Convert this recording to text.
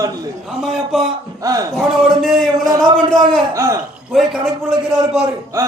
ஆமாப்பா, போன உடனே இவங்கள என்ன பண்றாங்க, போய் கணக்கு பிள்ளைக்கிறாரு பாரு.